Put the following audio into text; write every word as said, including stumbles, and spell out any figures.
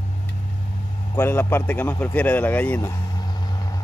¿Cuál es la parte que más prefiere de la gallina?